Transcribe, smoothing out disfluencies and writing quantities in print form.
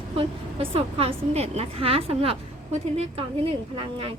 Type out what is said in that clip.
คุณประสบความสำเร็จนะคะสำหรับผู้ที่เลือกกองที่ 1 พลังงาน